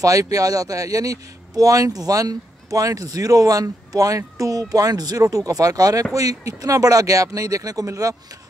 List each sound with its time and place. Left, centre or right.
0.0 s speech: right